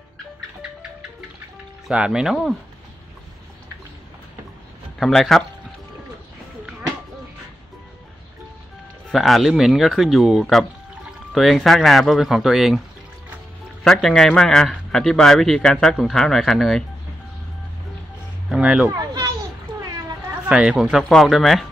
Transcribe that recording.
สะอาดไหมเนาะ ทำอะไรครับ สะอาดหรือเหม็นก็ขึ้นอยู่กับ ตัวเองซักนาเพราะเป็นของตัวเอง ซักยังไงมั่งอะอธิบายวิธีการซักถุงเท้าหน่อยค่ะเนย ทำไงลูก แค่หยิบขึ้นมาแล้วก็ ใส่ผงซักฟอกด้วยไหม?